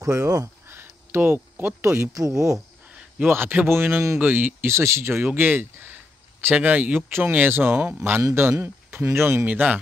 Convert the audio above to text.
좋고요. 또 꽃도 이쁘고, 요 앞에 보이는 거 있으시죠? 요게 제가 육종에서 만든 품종입니다.